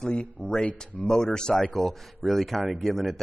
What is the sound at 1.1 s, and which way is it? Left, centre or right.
Speech, left.